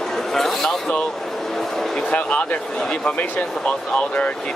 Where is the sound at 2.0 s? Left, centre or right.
Left.